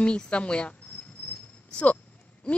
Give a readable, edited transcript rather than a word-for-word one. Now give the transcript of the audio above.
Me somewhere. So.